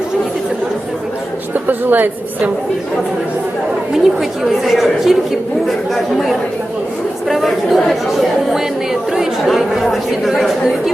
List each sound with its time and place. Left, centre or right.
1.5 s a woman's voice: right
3.9 s speech: centre
8.5 s speech: centre